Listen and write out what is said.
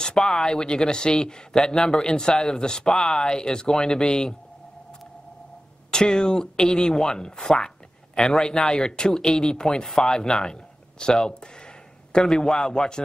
SPY, what you're going to see, that number inside of the SPY is going to be 281 flat. And right now you're at 280.59. So going to be wild watching.